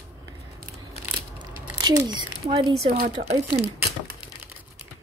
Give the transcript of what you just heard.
Jeez, why are these so hard to open?